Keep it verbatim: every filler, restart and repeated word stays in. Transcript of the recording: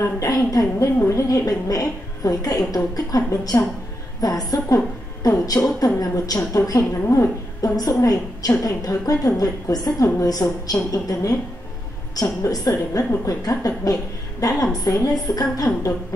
Đã hình thành nên mối liên hệ mạnh mẽ với các yếu tố kích hoạt bên trong và rốt cuộc, từ chỗ từng là một trò tiêu khiển ngắn ngủi, ứng dụng này trở thành thói quen thường nhật của rất nhiều người dùng trên Internet. Chính nỗi sợ đánh mất một khoảnh khắc đặc biệt đã làm dấy lên sự căng thẳng đột.